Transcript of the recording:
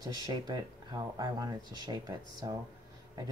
To shape it how I wanted to shape it. So I